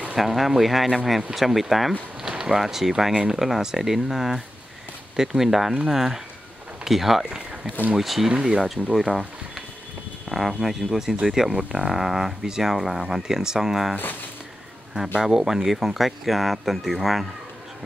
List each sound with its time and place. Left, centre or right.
0.2 s speech: centre
2.2 s speech: centre
8.9 s speech: centre
10.6 s speech: centre
11.5 s speech: right
11.9 s speech: centre
15.1 s speech: centre